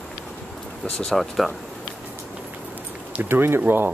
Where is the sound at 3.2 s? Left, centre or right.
Right.